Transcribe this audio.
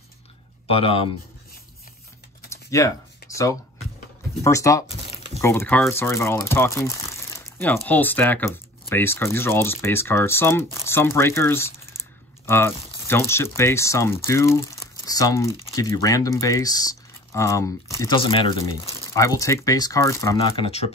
But yeah, so first up, go over the cards. Sorry about all that talking. You know, whole stack of base cards. These are all just base cards. Some breakers don't ship base. Some do. Some give you random base. It doesn't matter to me. I will take base cards, but I'm not going to trip.